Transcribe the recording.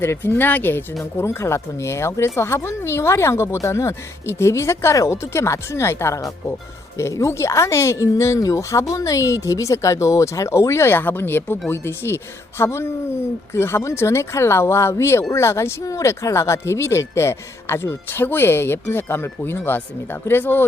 빛나게 해주는 그런 칼라톤이에요. 그래서 화분이 화려한 것보다는 이 대비 색깔을 어떻게 맞추냐에 따라 갖고, 예, 여기 안에 있는 요 화분의 대비 색깔도 잘 어울려야 화분이 예뻐 보이듯이 화분 전의 칼라와 위에 올라간 식물의 칼라가 대비될 때 아주 최고의 예쁜 색감을 보이는 것 같습니다. 그래서